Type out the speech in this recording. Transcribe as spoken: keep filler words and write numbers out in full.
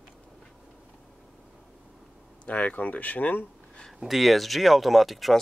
Air conditioning, D S G, automatic